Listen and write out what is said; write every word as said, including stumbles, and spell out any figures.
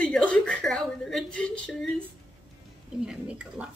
The Yellow Crow and their adventures. You're gonna make a lot.